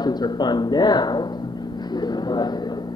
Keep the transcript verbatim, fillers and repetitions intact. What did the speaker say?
Are fun now, but.